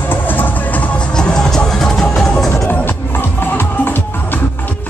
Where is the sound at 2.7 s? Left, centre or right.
Left.